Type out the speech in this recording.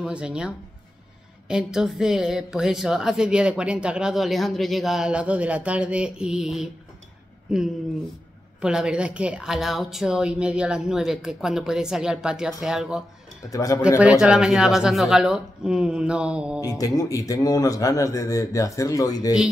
Hemos enseñado. Entonces, pues eso, hace día de 40 grados, Alejandro llega a las 2 de la tarde y pues la verdad es que a las 8:30, a las 9, que es cuando puede salir al patio a hacer algo, Te vas a poner después de toda la mañana pasando calor, no. Y tengo unas ganas de hacerlo y de.